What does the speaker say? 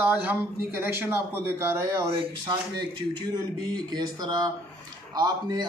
आज हम अपनी कलेक्शन आपको दिखा रहे हैं और एक साथ में एक ट्यूटोरियल भी कि इस तरह आपने।